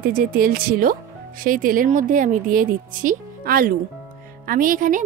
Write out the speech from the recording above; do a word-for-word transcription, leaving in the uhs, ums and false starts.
যে তেল ছিল সেই তেলের মধ্যে আমি দিয়ে দিচ্ছি আলু। আমি এখানে।